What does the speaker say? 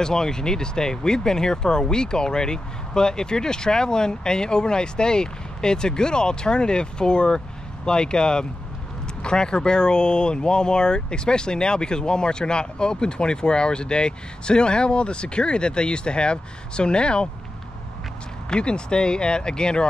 As long as you need to stay. We've been here for a week already, but if you're just traveling and you overnight stay, it's a good alternative for like Cracker Barrel and Walmart, especially now because Walmarts are not open 24 hours a day, so they don't have all the security that they used to have. So now you can stay at a Gander.